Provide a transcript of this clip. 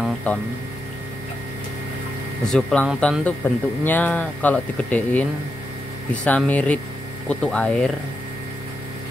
Zooplankton tuh bentuknya kalau digedein bisa mirip kutu air.